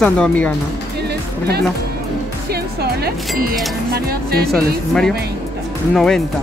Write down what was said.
Amiga, ¿no? Por ejemplo, 100 soles y el Mario 100 soles, Mario 90. 90.